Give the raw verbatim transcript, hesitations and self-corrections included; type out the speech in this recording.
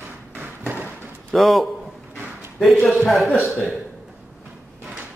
So they just had this thing.